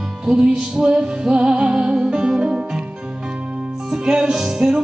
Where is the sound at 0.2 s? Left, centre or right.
Centre.